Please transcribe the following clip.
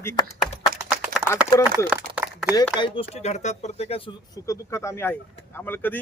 आजपर्यंत जे काही गोष्टी घडतात, प्रत्येका सुखदुःखात आम्ही आहे. आम्हाला कधी.